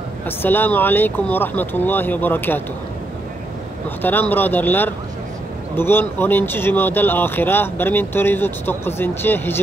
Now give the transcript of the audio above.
Assalomu alaykum va rahmatullohi va barakatuh. Muhtaram birodarlar, bugun 10-Jumodal oxira 1439-hijriy.